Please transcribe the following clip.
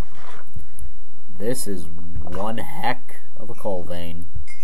This is one heck of a coal vein.